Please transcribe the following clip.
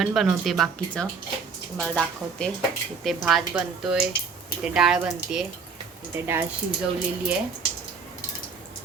बनवते बाकीचं तुम्हाला दाखवते. इथे भात बनतोय, इथे डाळ बनते, इथे डाळ शिजवलेली आहे.